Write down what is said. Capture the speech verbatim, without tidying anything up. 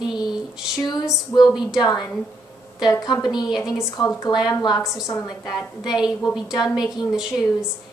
The shoes will be done. The company, I think it's called Glamlux or something like that, they will be done making the shoes.